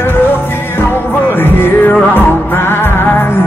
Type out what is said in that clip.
Looking over here all night.